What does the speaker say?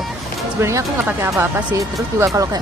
Sebenarnya aku nggak pakai apa-apa sih. Terus juga kalau kayak